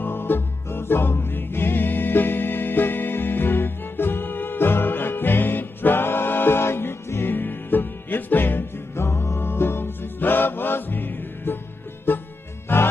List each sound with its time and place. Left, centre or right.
0.0 s music: left